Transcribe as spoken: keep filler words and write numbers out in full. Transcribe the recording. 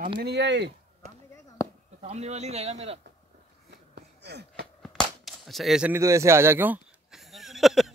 सामने नहीं गया ये, तो सामने वाली रहेगा मेरा। अच्छा ऐसे नहीं तो ऐसे आ जा क्यों?